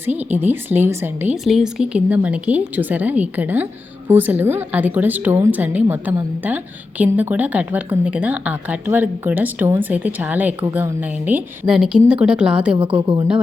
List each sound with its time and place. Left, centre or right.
0.0 s a woman's voice: centre
12.7 s a woman's voice: right